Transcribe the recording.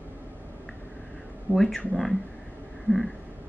Which one?